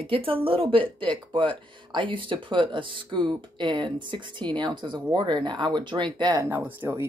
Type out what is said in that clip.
It gets a little bit thick, but I used to put a scoop in 16 ounces of water, and I would drink that and I would still eat.